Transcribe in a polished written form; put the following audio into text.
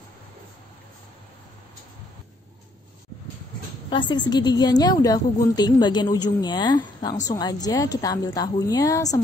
Plastik segitiganya udah aku gunting bagian ujungnya. Langsung aja kita ambil tahunya.